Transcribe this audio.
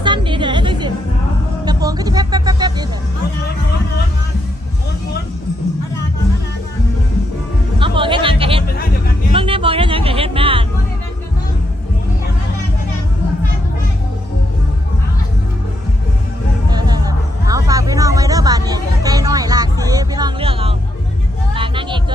สั้นดีเด้อให้จังสิ กระโปรงก็จะแป๊บแป๊บแป๊บแป๊บอยู่เถอะ เอาบอกเฮ็ดหยังกะเฮ็ด เบิ่งแน่บอกเฮ็ดหยังกะเฮ็ดแม่น เอาฝากพี่น้องไว้เด้อบาดนี้ไก่น้อยหลากสีพี่น้องเลือกเอา ฝากนางเอกตัว